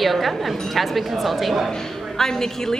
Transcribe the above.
Yoakum. I'm from Tasman Consulting. I'm Nikki Lee.